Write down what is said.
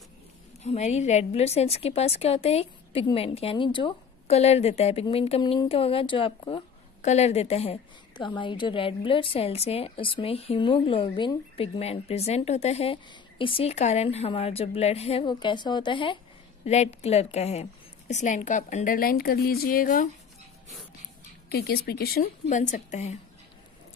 हमारी red blood cells के पास क्या होता है? एक पिगमेंट, यानी जो कलर देता है। पिगमेंट का मीनिंग क्या होगा? जो आपको कलर देता है। तो हमारी जो red blood cells हैं उसमें haemoglobin pigment present होता है। इसी कारण हमारा जो ब्लड है वो कैसा होता है? रेड कलर का है। इस लाइन को आप अंडरलाइन कर लीजिएगा क्योंकि इस पर क्वेश्चन बन सकता है।